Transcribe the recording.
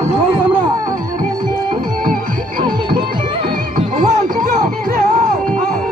One, two, three, oh!